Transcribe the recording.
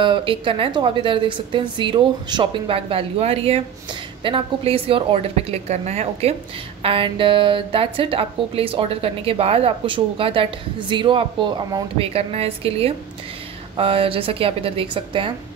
एक करना है तो आप इधर देख सकते हैं 0 shopping bag value आ रही है। Then आपको place your order पे क्लिक करना है। Okay, and that's it. आपको प्लेस ऑर्डर करने के बाद आपको शो होगा दैट 0 आपको अमाउंट पे करना है इसके लिए, जैसा कि आप इधर देख सकते हैं।